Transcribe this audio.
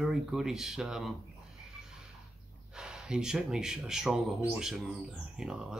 Very good. He's certainly a stronger horse, and you know,